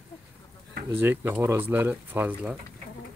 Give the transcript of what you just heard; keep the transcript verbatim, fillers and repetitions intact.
Özellikle horozları fazla.